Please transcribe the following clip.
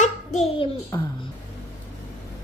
ചെയ്യും. ആ.